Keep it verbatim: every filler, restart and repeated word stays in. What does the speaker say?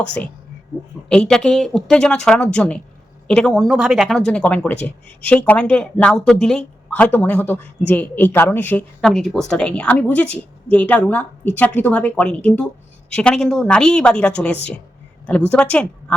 বক্সে এইটাকে উত্তেজনা ছড়ানোর জন্যে, এটাকে অন্যভাবে দেখানোর জন্য কমেন্ট করেছে। সেই কমেন্টে না উত্তর দিলেই হয়তো মনে হতো যে এই কারণে সে কমিউনিটি পোস্টটা দেয়নি। আমি বুঝেছি যে এটা রুনা ইচ্ছাকৃতভাবে করেনি, কিন্তু সেখানে কিন্তু নারীবাদীরা চলে এসছে। তাহলে বুঝতে পারছেন?